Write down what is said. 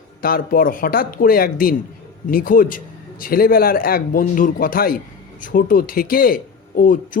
তারপর হঠাৎ করে একদিন নিখোঁজ ছেলেবেলার এক বন্ধুর কথায় ছোট থেকে ও।